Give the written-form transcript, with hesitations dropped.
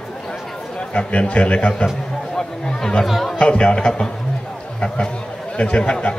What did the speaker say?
ครับเรียนเชิญเลยครับท่าน เข้าแถวนะครับผม ครับเรียนเชิญท่านกลับ